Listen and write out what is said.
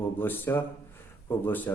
Областях.